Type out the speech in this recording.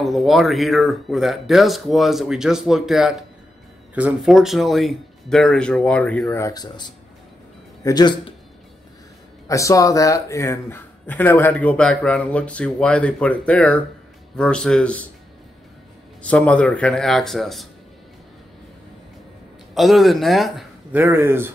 To the water heater where that desk was that we just looked at, because unfortunately there is your water heater access. I saw that and I had to go back around and look to see why they put it there versus some other kind of access. Other than that, there is